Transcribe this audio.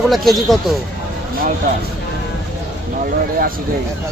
KG কত? মালটা 80 টাকা।